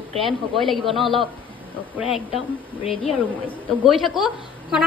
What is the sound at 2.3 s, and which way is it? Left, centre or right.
Speech, centre.